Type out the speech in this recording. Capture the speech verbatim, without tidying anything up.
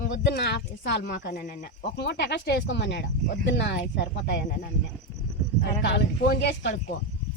వద్దున్నా చాలు మాకని నన్ను ఒక మూట ఎక్స్ట్రా వేసుకోమన్నాడు. వద్దున్నా సరిపోతాయని నన్ను. ఫోన్ చేసి కడుక్కో.